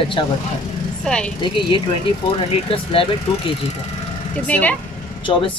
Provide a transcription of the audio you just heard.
अच्छा बनता है। सही। देखिए ये 2400 का स्लैब है, 2 kg का। कितने का? 24।